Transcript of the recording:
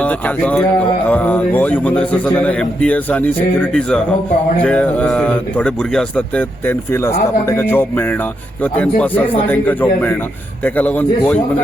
आतां Goa human रिसोर्सान MTS आनी securities आहा, जे थोडे भुरगे आसतात ते 10 फेल आसता, पूण ताका जॉब मेळना किंवा 10 पास आसता तांकां जॉब मेळना. ताका लागून गोवा ह्युमन.